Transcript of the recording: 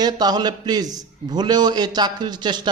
তাহলে প্লিজ ভুলেও এই চাকরির চেষ্টা।